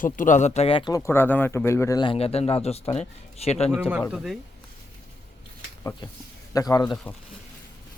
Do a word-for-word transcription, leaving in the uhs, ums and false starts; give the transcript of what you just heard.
সত্তর হাজার টাকা, এক লক্ষ টাকা দামের একটা ভেলভেটের লেহেঙ্গা দেন রাজস্থানে, সেটা নিতে পারবেন। ওকে, দেখো, আরো দেখো।